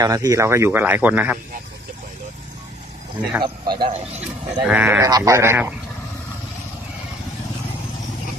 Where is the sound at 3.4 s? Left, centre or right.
Centre.